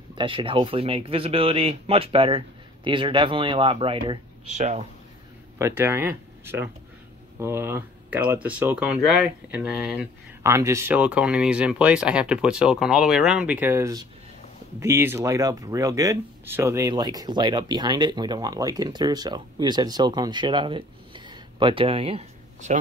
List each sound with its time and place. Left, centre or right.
0.1 s speech: right
5.6 s speech: centre; by 22.8 s right